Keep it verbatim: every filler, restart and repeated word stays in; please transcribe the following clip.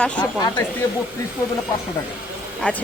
আঠাশ থেকে বত্রিশ পড়বে পাঁচশো টাকা। আচ্ছা।